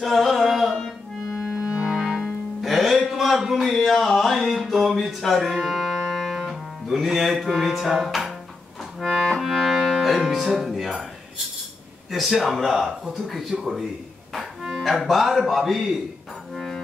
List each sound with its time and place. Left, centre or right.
0.0 s music: centre
1.3 s organ: centre
2.6 s music: centre
12.1 s speech: centre
16.5 s music: centre